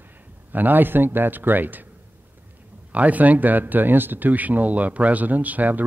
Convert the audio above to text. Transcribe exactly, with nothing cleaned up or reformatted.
And I think that's great. I think that uh, institutional uh, presidents have the